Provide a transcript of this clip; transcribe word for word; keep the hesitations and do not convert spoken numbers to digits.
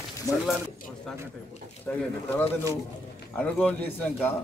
మండలానికి తర్వాత నువ్వు అనుభవం చేసినాక.